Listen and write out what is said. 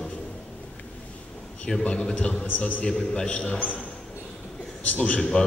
Hear Bhagavatam, associate with Vaishnavas. Слушать.